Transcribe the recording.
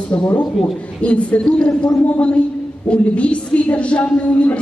Року інститут реформований у Львівський державний університет.